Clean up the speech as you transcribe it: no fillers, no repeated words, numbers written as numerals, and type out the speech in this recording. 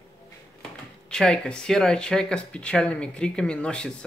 Чайка, серая чайка с печальными криками носится.